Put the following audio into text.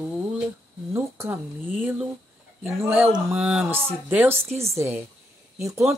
Lula, no Camilo e no Elmano, se Deus quiser. Enquanto